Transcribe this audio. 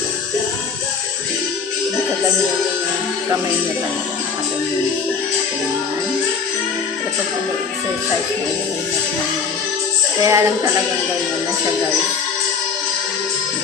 Nakaganyan yung kamay niya talaga. Nakaganyan siya. Ganyan. Kapag umi-exercise na umuunat naman. Kaya lang talagang ganyan na siya, guys.